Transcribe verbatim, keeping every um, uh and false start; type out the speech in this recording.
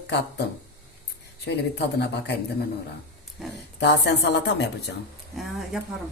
Kattım. Şöyle bir tadına bakayım, değil mi Nurhan? Evet. Daha sen salata mı yapacaksın? Ya, yaparım.